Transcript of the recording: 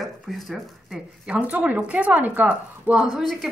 보셨어요? 네, 양쪽을 이렇게 해서 하니까 와, 손쉽게.